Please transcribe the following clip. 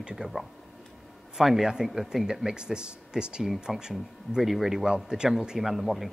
To go wrong. Finally, I think the thing that makes this team function really, really well, the general team and the modeling